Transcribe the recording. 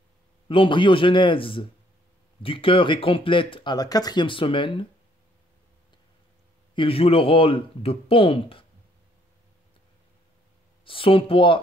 L'embryogenèse du cœur est complète à la 4e semaine. Il joue le rôle de pompe. Son poids